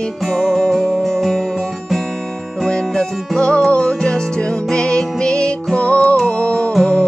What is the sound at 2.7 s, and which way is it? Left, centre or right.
Music, centre.